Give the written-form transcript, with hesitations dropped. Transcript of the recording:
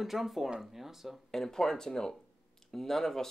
Drum for him, you know, so. And important to note, none of us